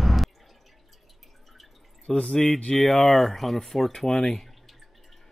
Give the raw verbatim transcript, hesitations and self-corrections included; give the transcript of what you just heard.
So this is the E G R on a four twenty.